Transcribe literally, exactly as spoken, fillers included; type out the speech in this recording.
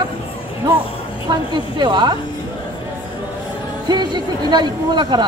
の判決では、政治的な意向だから。